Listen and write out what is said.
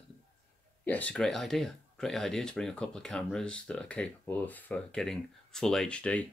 Yeah, it's a great idea. Great idea to bring a couple of cameras that are capable of getting full HD.